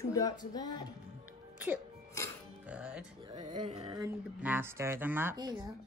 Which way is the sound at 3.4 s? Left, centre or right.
Right.